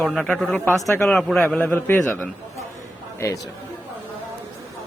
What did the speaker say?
ওড়নাটা। টোটাল 5টা কালার আপনারা অ্যাভেলেবেল পেয়ে যাবেন। এই যে।